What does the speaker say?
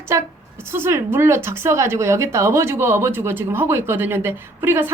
살짝 숯을 물로 적셔가지고 여기다 업어주고 업어주고 지금 하고 있거든요. 근데 뿌리가.